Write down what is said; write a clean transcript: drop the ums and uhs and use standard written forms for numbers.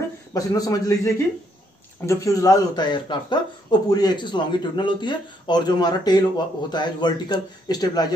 बस इतना समझ लीजिए कि जो फ्यूजलाज होता है एयरक्राफ्ट का वो पूरी एक्सिस लॉन्गिट्यूडनल होती है, और जो हमारा टेल होता है वर्टिकल स्टेबलाइजर।